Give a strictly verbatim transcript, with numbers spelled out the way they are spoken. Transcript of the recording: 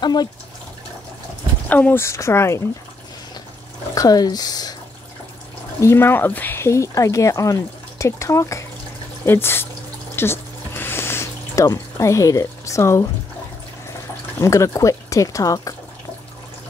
I'm like almost crying because the amount of hate I get on TikTok, it's just dumb. I hate it. So I'm gonna quit TikTok.